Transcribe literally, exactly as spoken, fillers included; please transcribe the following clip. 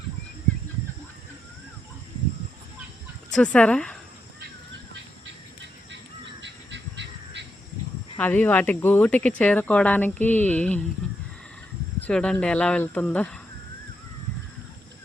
చూసారా, అవి వాటి గూటికి చేరుకోవడానికి చూడండి ఎలా వెళ్తుందో.